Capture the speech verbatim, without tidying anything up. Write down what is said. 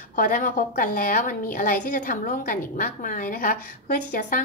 พอได้มาพบกันแล้วมันมีอะไรที่จะทำร่วมกันอีกมากมายนะคะ เพื่อที่จะสร้าง